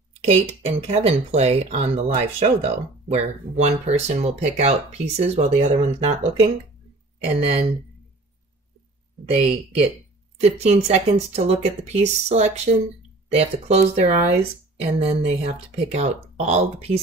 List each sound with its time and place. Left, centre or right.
0.2 s speech: right
7.3 s speech: right
9.3 s speech: right